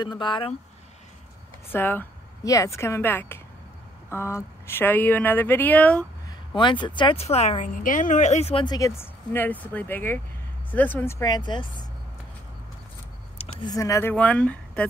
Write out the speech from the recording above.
In the bottom. So yeah, it's coming back. I'll show you another video once it starts flowering again, or at least once it gets noticeably bigger. So this one's Francis. This is another one that's